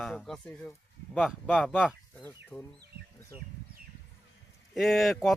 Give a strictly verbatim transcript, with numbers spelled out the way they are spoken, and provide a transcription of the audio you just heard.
গাছ এইসব। বাহ বাহ বাহ। এসব থুন এসব। এ কত।